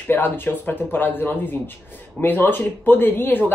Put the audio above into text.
Esperar do Chelsea para a temporada 19-20. O Mason Mount, ele poderia jogar